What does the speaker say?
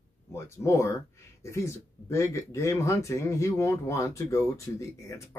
What's more, if he's big game hunting, he won't want to go to the Antarctic.